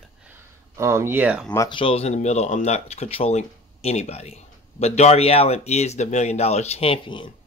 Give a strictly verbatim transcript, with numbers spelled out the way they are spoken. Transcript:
Um, yeah, my controller's in the middle. I'm not controlling anybody. But Darby Allin is the million dollar champion.